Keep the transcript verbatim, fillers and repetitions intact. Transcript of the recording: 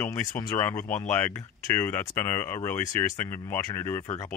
Only swims around with one leg too. That's been a, a really serious thing. We've been watching her do it for a couple.